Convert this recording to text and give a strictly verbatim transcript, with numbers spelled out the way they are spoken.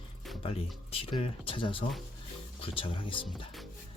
빨리 티를 찾아서 굴착을 하겠습니다.